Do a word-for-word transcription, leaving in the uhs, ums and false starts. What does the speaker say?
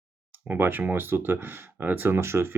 Ми бачимо ось тут, е, це наш.